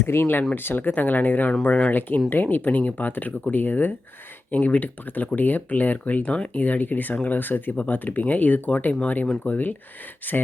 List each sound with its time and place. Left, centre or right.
0.0 s speech: left